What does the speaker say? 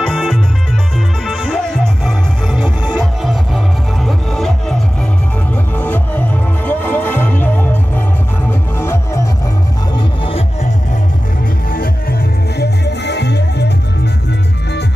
(no speech)